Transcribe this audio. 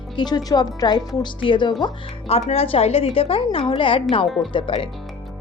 কিছু chop dry fruits দিয়ে দেবো। আপনারা চাইলে দিতে পারেন, না হলে অ্যাড নাও করতে পারেন।